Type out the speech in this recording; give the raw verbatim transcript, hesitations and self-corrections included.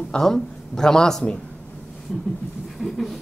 अहं भ्रमास्मि।